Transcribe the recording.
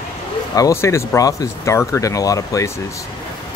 I will say this broth is darker than a lot of places.